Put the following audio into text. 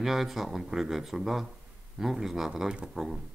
Меняется, он прыгает сюда. Ну, не знаю, давайте попробуем.